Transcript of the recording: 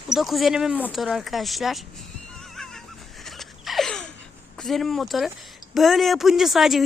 Bu da kuzenimin motoru arkadaşlar. Kuzenimin motoru. Böyle yapınca sadece.